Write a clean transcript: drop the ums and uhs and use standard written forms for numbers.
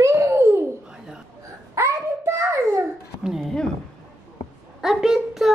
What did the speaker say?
Oui. Voilà. Un hôpital. Nee. Hôpital.